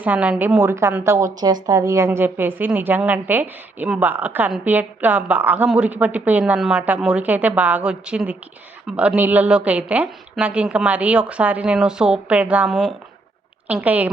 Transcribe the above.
చేశానండి, మురికి అంతా వచ్చేస్తుంది అని చెప్పేసి. నిజంగా అంటే బాగా మురికి పట్టిపోయిందనమాట. మురికి అయితే బాగా వచ్చింది నీళ్ళల్లోకి అయితే. నాకు ఇంకా మరీ ఒకసారి నేను సోప్ పెడదాము ఇంకా.